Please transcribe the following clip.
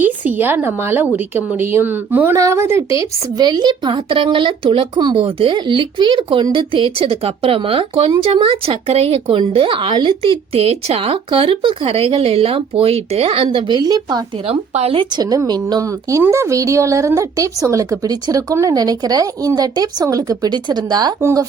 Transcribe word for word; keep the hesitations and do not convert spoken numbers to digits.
ஈஸியா நம்மால உரிக்க முடியும். மூணாவது டிப்ஸ், வெள்ளி பாத்திரங்களை துலக்கும் போது லிக்விட் கொண்டு தேய்ச்சதுக்கு அப்புறமா கொஞ்சமா சர்க்கரையை கொண்டு அழுத்தி தேய்ச்சா கருப்பு கரைகள் எல்லாம் போயிட்டு அந்த வெள்ளி பாத்திரம் பளிச்சுன்னு மின்னும். இந்த வீடியோல இருந்த டிப்ஸ் உங்களுக்கு பிடிச்சிருக்கும்னு நினைக்கிறேன். இந்த டிப்ஸ் உங்களுக்கு பிடிச்சிருந்தா உங்க